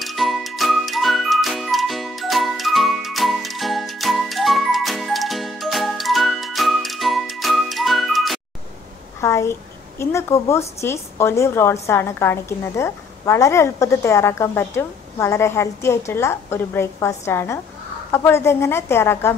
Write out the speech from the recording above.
Hi, ഇന്ന് കുബൂസ് cheese olive Rolls ആണ് കാണിക്കുന്നത്. വളരെ എളുപ്പത്തിൽ തയ്യാറാക്കാൻ പറ്റും. വളരെ ഹെൽത്തി ആയിട്ടുള്ള ഒരു ബ്രേക്ക്ഫാസ്റ്റ് ആണ്. അപ്പോൾ ഇതെങ്ങനെ തയ്യാറാക്കാം.